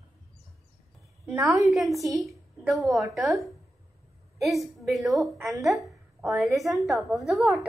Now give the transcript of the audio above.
Now you can see the water is below and the oil is on top of the water.